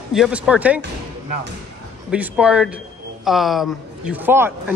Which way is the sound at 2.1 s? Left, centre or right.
Centre.